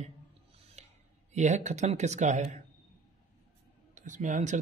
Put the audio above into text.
यह कथन किसका है? तो इसमें आंसर।